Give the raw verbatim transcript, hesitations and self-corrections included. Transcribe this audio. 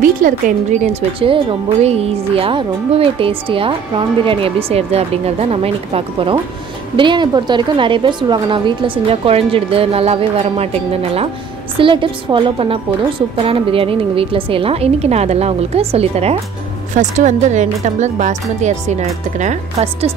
வீட்டில் இருக்க இன்க்ரீடியன்ட்ஸ் வச்சு ரொம்பவே ஈஸியாக ரொம்பவே டேஸ்டியாக ப்ரான் பிரியாணி எப்படி செய்கிறது அப்படிங்கிறத நம்ம இன்றைக்கி பார்க்க போகிறோம். பிரியாணி பொறுத்த வரைக்கும் நிறைய பேர் சொல்லுவாங்க, நான் வீட்டில் செஞ்சால் குழஞ்சிடுது, நல்லாவே வர மாட்டேங்குதுன்னெல்லாம். சில டிப்ஸ் ஃபாலோ பண்ணால் போதும், சூப்பரான பிரியாணி நீங்கள் வீட்டில் செய்யலாம். இன்றைக்கி நான் அதெல்லாம் உங்களுக்கு சொல்லித்தரேன். ஃபஸ்ட்டு வந்து ரெண்டு டம்ளர் பாஸ்மதி அரிசி நான் எடுத்துக்கிறேன். ஃபஸ்ட்டு.